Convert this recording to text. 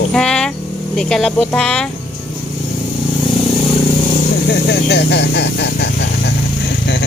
Ha? Di ka labot ha?